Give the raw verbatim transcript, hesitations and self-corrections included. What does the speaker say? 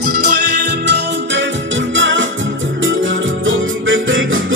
Pueblo de Pulgar, lugar donde te.